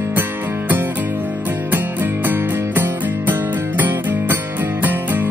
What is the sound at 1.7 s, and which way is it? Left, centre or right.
Music, right.